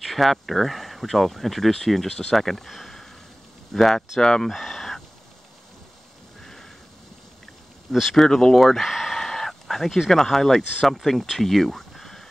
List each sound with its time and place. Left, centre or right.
0.0 s speech: centre
7.9 s speech: centre
9.2 s a sound: centre
10.1 s speech: centre